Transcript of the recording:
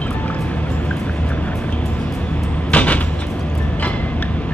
(no speech)